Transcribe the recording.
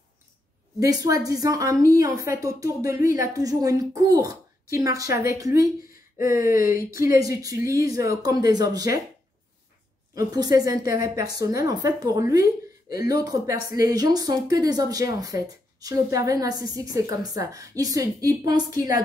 Des soi-disant amis, en fait, autour de lui. Il a toujours une cour qui marche avec lui, qui les utilise comme des objets pour ses intérêts personnels. En fait, pour lui, l'autre personne, les gens sont que des objets, en fait. Chez le pervers narcissique, c'est comme ça. Il pense qu'il a